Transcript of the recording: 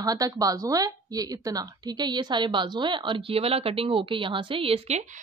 यहाँ तक बाजू है ये इतना, ठीक है, ये सारे बाजू हैं और ये वाला कटिंग होके यहाँ से ये इसके।